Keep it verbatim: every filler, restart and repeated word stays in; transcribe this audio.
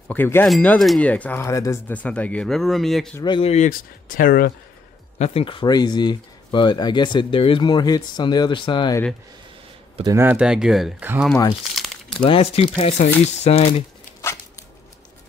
Okay, we got another E X. Ah, oh, that does, that's not that good. Revavroom E X is regular E X, Terra. Nothing crazy. But I guess it, there is more hits on the other side. But they're not that good. Come on. Last two packs on each side.